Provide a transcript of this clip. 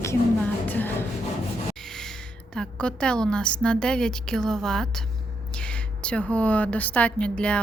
Кімната. Так, котел у нас на 9 кВт. Цього достатньо для